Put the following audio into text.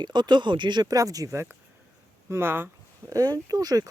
O to chodzi, że prawdziwek ma duży